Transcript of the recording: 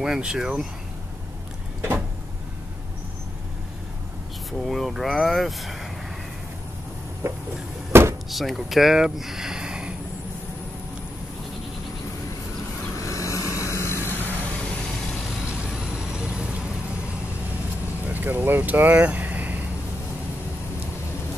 Windshield. It's four-wheel drive, single cab. It's got a low tire.